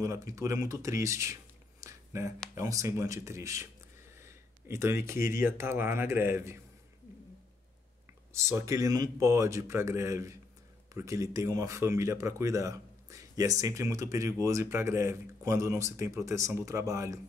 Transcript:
Na pintura é muito triste, né? É um semblante triste. Então ele queria estar lá na greve. Só que ele não pode ir para a greve, porque ele tem uma família para cuidar. E é sempre muito perigoso ir para a greve quando não se tem proteção do trabalho.